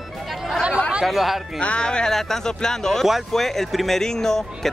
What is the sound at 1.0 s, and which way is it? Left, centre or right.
Speech, centre.